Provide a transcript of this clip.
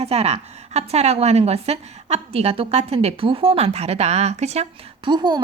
찾아라. 합차라고 하는 것은 앞뒤가 똑같은데 부호만 다르다. 그죠? 부호.